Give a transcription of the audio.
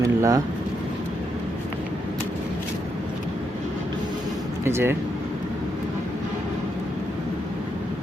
বিসমিল্লাহ। এই যে।